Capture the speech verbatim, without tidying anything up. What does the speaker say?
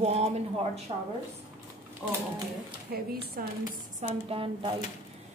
Warm and hot showers. Oh, okay. Heavy suns, suntan type.